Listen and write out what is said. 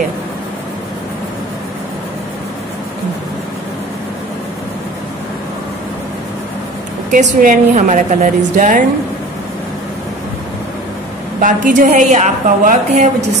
Okay student, ये हमारा colour is done. बाकी जो है ये आपका वर्क है, जिस।